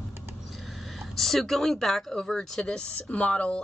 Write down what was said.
So going back over to this model